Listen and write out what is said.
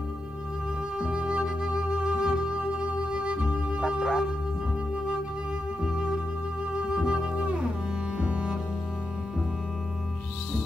Pelan-pelan.